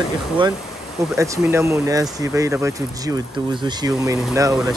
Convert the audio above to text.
الاخوان وباثمنه مناسبة. الا بغيتو تجيو دوزو شي يومين هنا ولا.